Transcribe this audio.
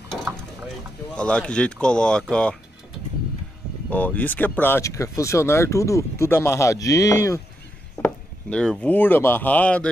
Olha lá que jeito coloca, ó. Ó, isso que é prática. Funcionário tudo amarradinho. Nervura amarrada.